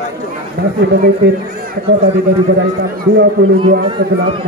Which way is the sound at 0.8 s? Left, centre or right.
Right.